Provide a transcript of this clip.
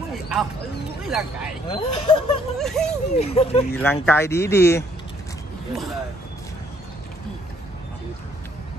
เอาร่างกาย ร่างกายดีดี